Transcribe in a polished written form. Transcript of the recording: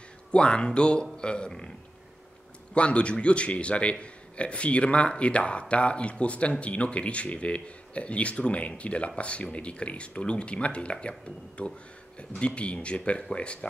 Quando Giulio Cesare firma e data il Costantino che riceve gli strumenti della Passione di Cristo, l'ultima tela che appunto dipinge per questa.